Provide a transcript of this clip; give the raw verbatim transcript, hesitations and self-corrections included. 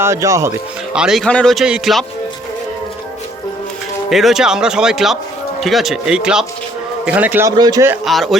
যাওয়া হবে। আর এইখানে রয়েছে এই ক্লাব, এই রয়েছে আমরা সবাই ক্লাব, ঠিক আছে? এই ক্লাব, এখানে ক্লাব রয়েছে। আর ওই।